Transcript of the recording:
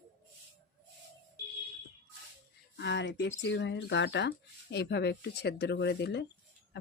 আর এই পেপসিমের গাটা এইভাবে একটু ছিদ্র করে দিলে।